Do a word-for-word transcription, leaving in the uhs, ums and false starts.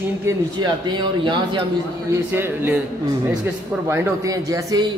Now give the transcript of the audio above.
के नीचे आते हैं और यहाँ से हम ये इसे ले इसके ऊपर वाइंड होते हैं। जैसे ही।